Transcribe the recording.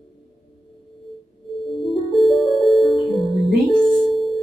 Okay, release.